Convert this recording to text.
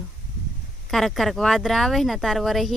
કારક કારક વાદરા આવે ને તાર વરે.